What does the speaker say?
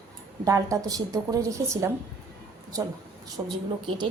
ডালটা তো সিদ্ধ করে রেখেছিলাম, চলো সবজিগুলো কেটে।